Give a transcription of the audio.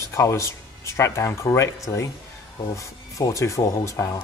The car was strapped down correctly of 424 horsepower.